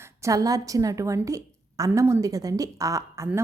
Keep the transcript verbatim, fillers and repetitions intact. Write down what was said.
చల్లార్చినటువంటి అన్నం ఉంది కదండి, ఆ అన్నం.